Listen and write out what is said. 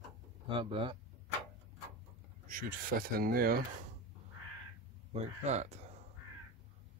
That bit should fit in there like that.